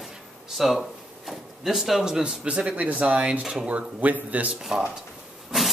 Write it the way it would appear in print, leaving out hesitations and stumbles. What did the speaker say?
So this stove has been specifically designed to work with this pot.